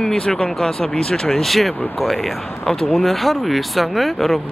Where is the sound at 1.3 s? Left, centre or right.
Centre.